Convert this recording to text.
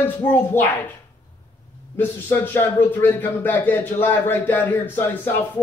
Worldwide. Mr. Sunshine Realtor Eddie coming back at you live right down here in sunny South Florida.